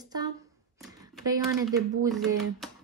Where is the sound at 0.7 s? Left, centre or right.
Centre.